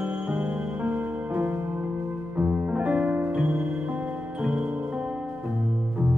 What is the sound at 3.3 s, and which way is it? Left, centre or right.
Music, centre.